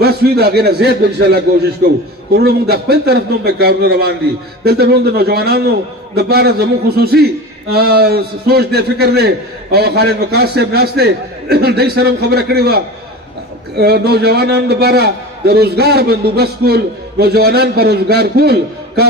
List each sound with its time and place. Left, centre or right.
0.0 s a man's voice: right